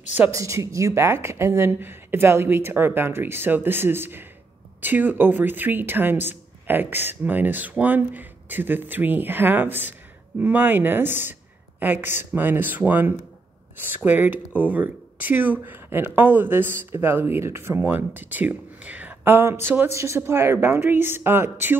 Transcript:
Substitute u back and then evaluate our boundary. So this is 2 over 3 times x minus 1 to the 3 halves minus x minus 1 squared over 2, and all of this evaluated from 1 to 2. So let's just apply our boundaries. 2